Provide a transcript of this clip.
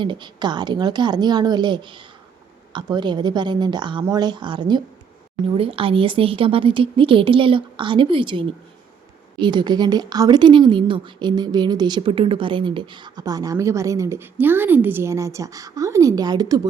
കാര്യങ്ങളൊക്കെ അറിഞ്ഞു കാണുമല്ലേ? അപ്പോൾ രേവതി പറയുന്നുണ്ട്, ആ മോളെ അറിഞ്ഞു. എന്നോട് അനിയെ സ്നേഹിക്കാൻ പറഞ്ഞിട്ട് നീ കേട്ടില്ലല്ലോ, അനുഭവിച്ചു ഇനി. ഇതൊക്കെ കണ്ട് അവിടെ തന്നെ അങ്ങ് നിന്നോ എന്ന് വേണു ദേഷ്യപ്പെട്ടുകൊണ്ട് പറയുന്നുണ്ട്. അപ്പോൾ അനാമിക പറയുന്നുണ്ട്, ഞാൻ എന്ത് ചെയ്യാനാച്ചാ, അവൻ എന്റെ അടുത്ത് പോലും.